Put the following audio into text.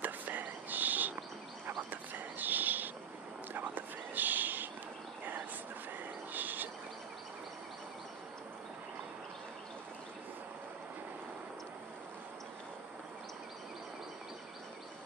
The fish. How about the fish? How about the fish? Yes, the fish.